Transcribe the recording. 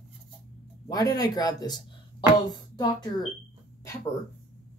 Why did I grab this? Of Dr. Pepper.